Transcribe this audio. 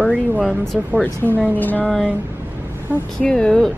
Birdie ones are $14.99. How cute.